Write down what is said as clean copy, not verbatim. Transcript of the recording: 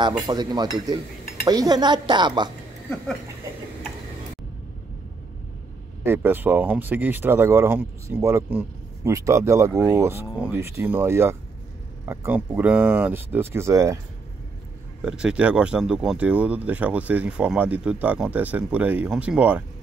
Vou fazer aqui mais tudo. Pisa na taba. E aí, pessoal, vamos seguir a estrada agora, vamos embora com o estado de Alagoas, com destino aí a Campo Grande, se Deus quiser. Espero que vocês estejam gostando do conteúdo, deixar vocês informados de tudo que está acontecendo por aí. Vamos embora.